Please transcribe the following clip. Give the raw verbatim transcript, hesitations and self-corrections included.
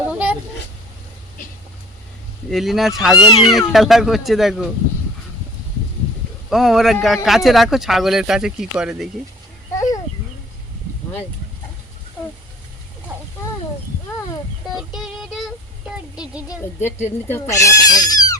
এলিনা ছাগল নিয়ে খেলা করছে দেখো। ও ওরা গা- কাছে রাখো, ছাগলের কাছে কি করে দেখি। ট্রেন নিতে হতো না।